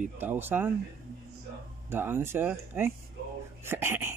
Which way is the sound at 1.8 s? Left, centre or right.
Centre.